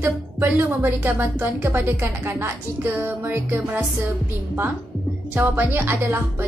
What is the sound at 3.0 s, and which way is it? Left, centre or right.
Speech, right.